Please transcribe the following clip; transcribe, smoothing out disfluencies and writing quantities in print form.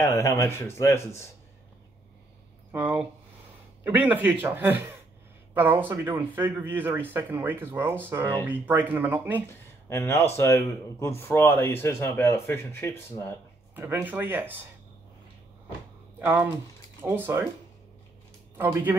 How much is left? It's... Well, it'll be in the future. But I'll also be doing food reviews every second week as well, so I'll be breaking the monotony. And also, Good Friday, you said something about a fish and chips and that. Eventually, yes. Also, I'll be giving